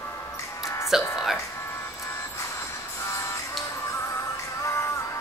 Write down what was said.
So far.